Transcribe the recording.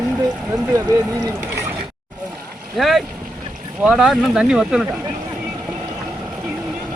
ரெண்டு ரெண்டு அப்படியே நீ. ஏய் போடா, இன்னும் தண்ணி வத்தணும்டா.